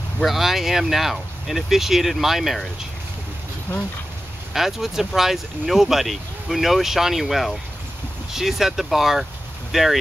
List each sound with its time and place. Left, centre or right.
0.2 s speech: centre
4.6 s speech: centre